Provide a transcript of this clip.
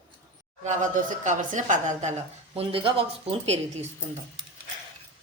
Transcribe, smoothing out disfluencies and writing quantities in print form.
రవ్వ దోశకు కావలసిన పదార్థాలు: ముందుగా ఒక స్పూన్ పెరుగు తీసుకుందాం.